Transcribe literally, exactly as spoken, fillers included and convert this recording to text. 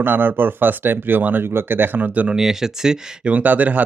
আনার পর first time প্রিয় মানুষগুলোকে দেখানোর জন্য নিয়ে এসেছি এবং তাদের হাত।